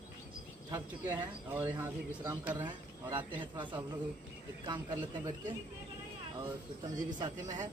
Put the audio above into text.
थक चुके हैं और यहाँ अभी विश्राम कर रहे हैं और आते हैं थोड़ा सा हम लोग एक काम कर लेते हैं बैठ के। और प्रीतम जी भी साथी में है।